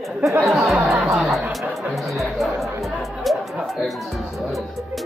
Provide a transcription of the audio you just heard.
MC-nya, MC.